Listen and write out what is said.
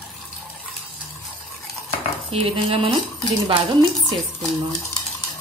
ఈ విధంగా మనం దీన్ని బాగా మిక్స్ చేసుకుందాం.